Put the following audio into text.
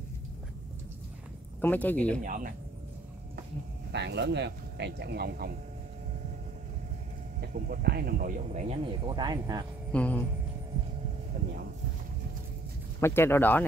Có mấy trái gì vậy? Nhộm nè. Tàn lớn ghê không? Cây chắc ngồng hồng. Chắc cũng có trái năm rồi giống bẻ nhánh gì có trái nè ha. Ừ. Bên nhộm. Mấy trái đỏ đỏ này.